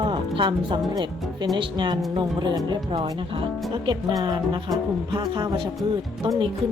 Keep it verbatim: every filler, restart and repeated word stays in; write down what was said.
ทำสำเร็จ finish งานลงเรือนเรียบร้อยนะคะ ก็เก็บงานนะคะคลุมผ้าข้าววัชพืช ต้นนี้ขึ้น